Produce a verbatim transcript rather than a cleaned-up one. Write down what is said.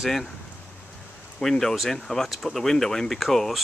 In, windows in. I've had to put the window in because